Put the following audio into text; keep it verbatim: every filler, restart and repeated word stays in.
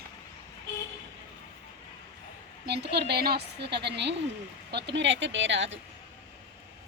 మెంతికూర బేన వస్తుంది కదండి, కొత్తిమీర అయితే బే రాదు.